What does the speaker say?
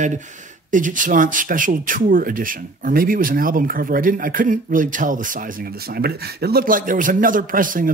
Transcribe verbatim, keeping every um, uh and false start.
Idjit Savant Special Tour Edition, or maybe it was an album cover. I didn't, I couldn't really tell the sizing of the sign, but it, it looked like there was another pressing of